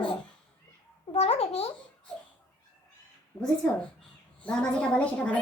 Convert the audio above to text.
বলো বেবি। বুঝেছো? বাবা মা যেটা বলে সেটা ভালো।